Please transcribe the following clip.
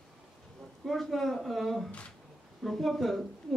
Кожна робота, ну,